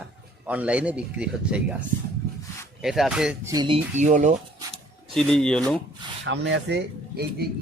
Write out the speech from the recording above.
অনলাইনে বিক্রি হচ্ছে এই গাছ। এটা আছে chilli yellow. Chilli yellow. সামনে আছে এই যে।